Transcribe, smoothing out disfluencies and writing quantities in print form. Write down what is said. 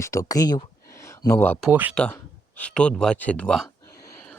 Місто Київ, Нова пошта 122.